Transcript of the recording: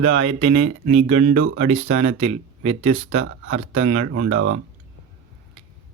ആയത്തിന് നിഘണ്ടു അടിസ്ഥാനത്തിൽ വ്യത്യസ്ത അർത്ഥങ്ങൾ ഉണ്ടാവാം.